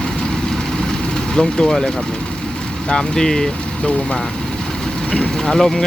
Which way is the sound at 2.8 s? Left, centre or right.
Centre.